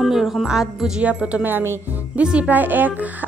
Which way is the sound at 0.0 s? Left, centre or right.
Centre.